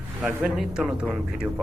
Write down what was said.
রাখবেন নিত্য নতুন ভিডিও।